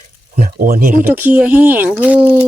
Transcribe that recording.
น่ะ อ่อนแฮง อุ้ย เจ้าเขี่ยแฮงเฮ้